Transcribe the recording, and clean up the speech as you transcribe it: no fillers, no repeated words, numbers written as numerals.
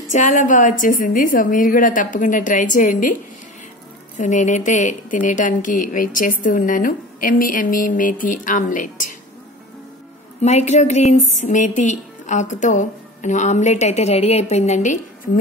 చాలా బాగా వచ్చేసింది. సో మీరు కూడా తప్పకుండా ట్రై చేయండి. సో నేనైతే తినేయటానికి వెయిట్ చేస్తూ ఉన్నాను. Yummy yummy methi omelette. Microgreens methi ఆకుతో మనం ఆమ్లెట్ అయితే రెడీ అయిపోయిందండి.